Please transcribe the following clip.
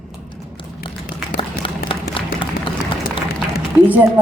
ఈ జన్మ.